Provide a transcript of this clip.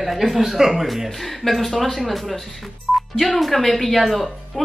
El año pasado. Muy bien. Me costó una asignatura, sí. Yo nunca me he pillado un